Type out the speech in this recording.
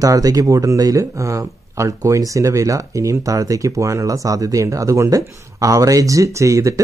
താഴത്തേക്ക് പോയിട്ടുണ്ടെങ്കിൽ ആൾട്ട് കോയിൻസിന്റെ വില ഇനിയും താഴത്തേക്ക് പോകാനുള്ള സാധ്യതയുണ്ട്. അതുകൊണ്ട് ആവറേജ് ചെയ്തിട്ട്.